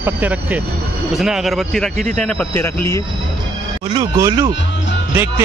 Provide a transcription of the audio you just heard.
पत्ते रखे, उसने अगरबत्ती रखी थी, तेने पत्ते रख लिए। गोलू गोलू देखते।